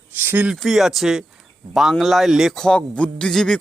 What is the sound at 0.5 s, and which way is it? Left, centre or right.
Speech, centre.